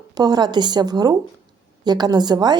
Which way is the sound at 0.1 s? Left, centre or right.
Centre.